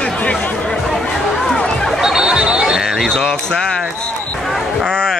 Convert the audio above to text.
And he's offsides. All right.